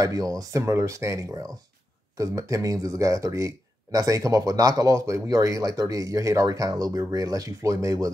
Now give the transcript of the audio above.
Be on similar standing grounds because Tim Means is a guy at 38. Not saying he come off a knockout loss, but we already like 38. Your head already kind of a little bit red unless you Floyd Mayweather.